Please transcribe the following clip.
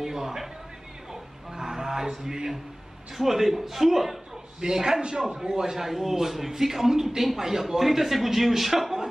Boa. Caralho, também. Sua, Dei. Sua. Bem, cai no chão. Boa, Jair. Boa. Fica muito tempo aí agora. 30 segundinhos no chão.